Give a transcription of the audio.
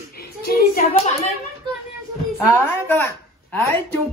Cherry chào các bạn đây. Đấy các bạn. Đấy, Trung.